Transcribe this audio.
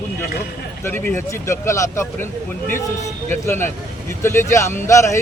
दिलो तरी बी ह्याची दखल आतापर्यंत कोणीच घेतलं नाही. इथले जे आमदार आहे.